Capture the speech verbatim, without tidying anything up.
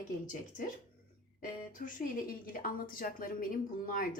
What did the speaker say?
Gelecektir. E, turşu ile ilgili anlatacaklarım benim bunlardı.